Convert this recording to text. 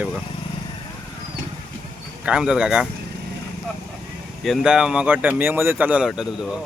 हे बघा, काय म्हणतात काका, यंदा मग वाटतं मे मध्ये चालू झाला वाटतं धबधबा.